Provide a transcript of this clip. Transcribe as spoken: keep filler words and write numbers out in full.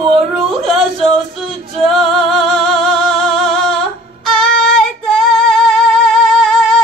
我如何收拾这爱的？